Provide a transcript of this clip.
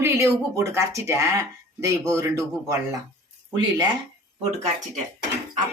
புளியிலே உப்பு போட்டு கரைச்சிட்டேன். இந்த இப்போ ஒரு 2 உப்பு போடலாம். புளியில் போட்டு கரைச்சிட்டேன்.